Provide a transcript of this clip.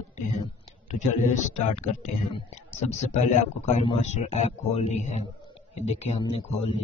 सकते हैं। तो चलिए स्टार्ट करते हैं। सबसे पहले आपको काइनमास्टर ऐप खोलनी है। ये देखिए हमने खोल ली।